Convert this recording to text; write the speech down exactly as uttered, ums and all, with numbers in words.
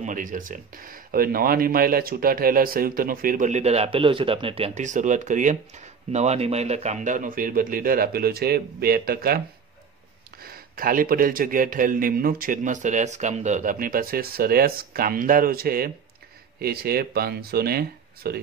મળી જશે. હવે નવા નિમાયેલા, છૂટા થયેલા, સંયુક્તનો ફેરબદલી દર આપેલો છે, તો આપણે ત્યાંથી શરૂઆત કરીએ. નવા નિમાયેલા કામદારનો ફેરબદલી દર આપેલો છે બે ટકા. ખાલી પડેલ જગ્યાએ થયેલ નિમણૂક છેદમાં સરેરાશ કામદાર. આપણી પાસે સરેરાશ કામદારો છે એ છે પાંચસો ને સોરી.